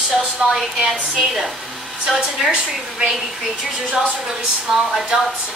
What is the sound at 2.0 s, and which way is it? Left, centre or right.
Speech, centre.